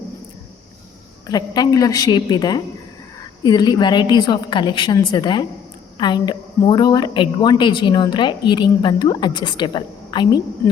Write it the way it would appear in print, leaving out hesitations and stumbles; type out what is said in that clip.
Rectangular shape ಇದೆ. ಇದರಲ್ಲಿ varieties of collections ಇದೆ. And more over advantage ಏನು ಅಂದರೆ, ಈ ರಿಂಗ್ ಬಂದು adjustable, I mean.